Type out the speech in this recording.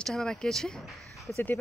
ହେବା ବାକି ଅଛି, ତ ସେଥିପାଇଁ।